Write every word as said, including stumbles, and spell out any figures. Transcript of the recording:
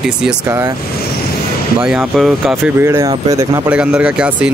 T C S का है भाई। यहाँ पर काफ़ी भीड़ है, यहाँ पे देखना पड़ेगा अंदर का क्या सीन।